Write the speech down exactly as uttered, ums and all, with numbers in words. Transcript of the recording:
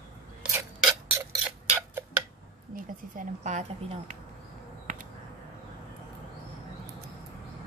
นี่ก็สิใส่น้ำปลาจ้ะพี่น้อง